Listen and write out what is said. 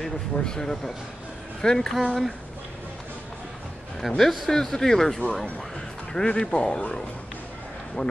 Before setup at FenCon. And this is the dealer's room, Trinity Ballroom. One